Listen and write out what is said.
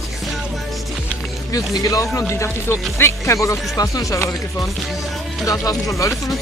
Wir sind hingelaufen und die dachte ich so, nee, kein Bock auf die Spaß und ist einfach weggefahren. Und da saßen schon Leute von uns.